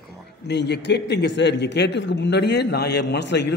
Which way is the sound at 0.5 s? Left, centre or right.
Left.